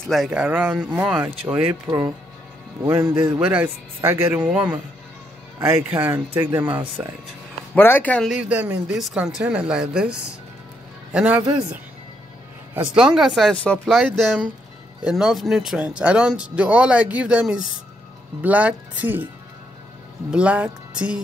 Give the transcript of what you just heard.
Like around March or April, when the weather starts getting warmer, I can take them outside. But I can leave them in this container like this and harvest them. As long as I supply them enough nutrients. All I give them is black tea. Black tea.